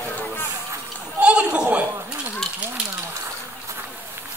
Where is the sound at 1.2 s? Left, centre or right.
Centre.